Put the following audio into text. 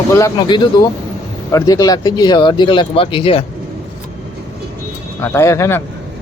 કલાકનું કીધું હતું, અડધી કલાક થઈ ગઈ છે, અડધી કલાક બાકી છે. આ ટાયર છે ને.